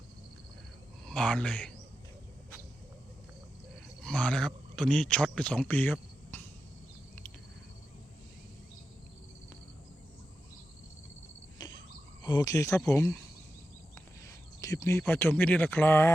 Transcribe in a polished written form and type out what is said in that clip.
บานเลย มาแล้วครับ ตัวนี้ช็อตไป2 ปีครับ โอเคครับผม คลิปนี้พอชมแค่นี้ละครับ